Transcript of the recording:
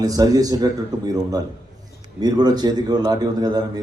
సరి చేసేటట్టు మీరు ఉండాలి. మీరు కూడా చేతికి లాఠీ ఉంది కదా అని.